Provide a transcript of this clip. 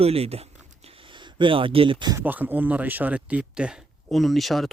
Böyleydi. Veya gelip bakın onlara işaretleyip de onun işaret.